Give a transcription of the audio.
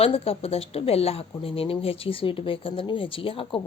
1 ಕಪ್ಪದಷ್ಟು ಬೆಲ್ಲ ಹಾಕ್ಕೊಂಡೀನಿ. ನಿಮ್ಗೆ ಹೆಚ್ಚಿಗೆ ಸ್ವೀಟ್ ಬೇಕಂದ್ರೆ ನೀವು ಹೆಚ್ಚಿಗೆ ಹಾಕೋಬೋದು.